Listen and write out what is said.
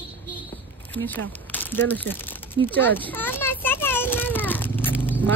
ངས་ཤ། འདི་ལ་ཤ། ངས་ཅག་མ།